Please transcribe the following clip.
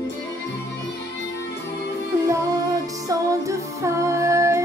Logs on the fire.